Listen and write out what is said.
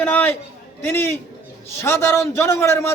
নয়, তিনি সাধারণ জনগণের।